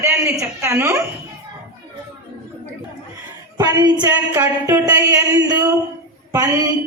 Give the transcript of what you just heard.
పద్యాన్ని చెప్తాను. పంచ కట్టుట యందు.